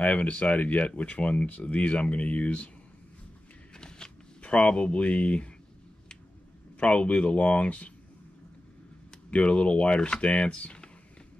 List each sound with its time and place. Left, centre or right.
0.0 s speech: left
3.7 s shuffling cards: centre
4.4 s speech: left
6.8 s speech: left
9.3 s speech: left